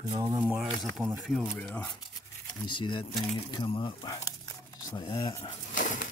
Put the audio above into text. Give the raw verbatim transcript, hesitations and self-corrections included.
Put all them wires up on the fuel rail. You see that thing, it come up just like that.